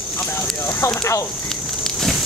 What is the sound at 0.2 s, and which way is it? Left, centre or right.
Speech, left.